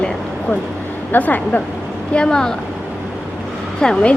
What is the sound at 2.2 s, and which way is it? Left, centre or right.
Speech, centre.